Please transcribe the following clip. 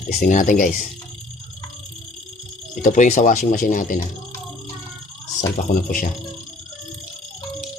Testing na natin, guys. Ito po yung sa washing machine natin ha. Salpa ko na po siya.